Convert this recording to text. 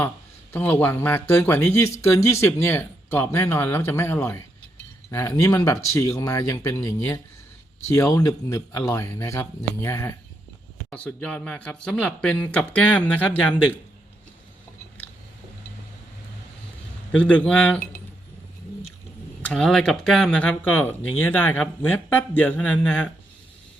ต้องระวังมากเกินกว่านี้เกิน 20 เนี่ยกรอบแน่นอนแล้วจะไม่อร่อย นะนี่มันแบบฉีกออกมายังเป็นอย่างเงี้ย เคี้ยวหนึบหนึบอร่อยนะครับ อย่างเงี้ยฮะ สุดยอดมากครับสำหรับเป็นกับแก้มนะครับ ยามดึก ดึกๆว่า หาอะไรกับแก้มนะครับ ก็อย่างเงี้ยได้ครับเวฟแป๊บเดียวเท่านั้นนะฮะ